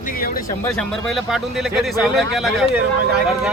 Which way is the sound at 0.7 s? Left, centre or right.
Centre.